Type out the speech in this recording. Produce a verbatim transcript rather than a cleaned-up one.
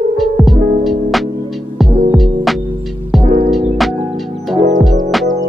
(no speech)